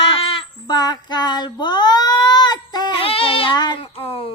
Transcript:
Bakal bote. Ayan. Oo.